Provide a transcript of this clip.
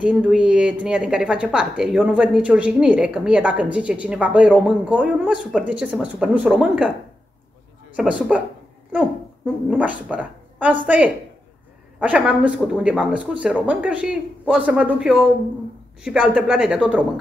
Amintindu-i etnia din care face parte. Eu nu văd nicio jignire, că mie dacă îmi zice cineva, băi, românco, eu nu mă supăr. De ce să mă supăr? Nu sunt româncă? Să mă supăr? Nu, nu, nu m-aș supăra. Asta e. Așa m-am născut. Unde m-am născut, sunt româncă și pot să mă duc eu și pe altă planetă, tot româncă.